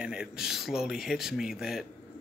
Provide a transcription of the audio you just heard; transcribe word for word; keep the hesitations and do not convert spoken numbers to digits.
And it slowly hits me that